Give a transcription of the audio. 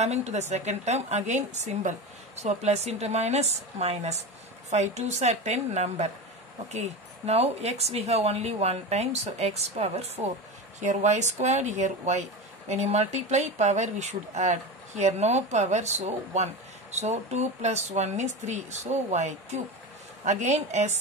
Coming to the second term, again symbol. So plus into minus, minus. 5 2s are 10 number. Okay, now x we have only one time, so x power 4. Here y squared, here y. When you multiply power, we should add. Here no power, so 1. So 2 plus 1 is 3, so y cube. Again s.